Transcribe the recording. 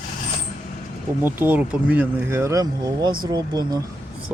По мотору поміняний ГРМ, голова зроблена.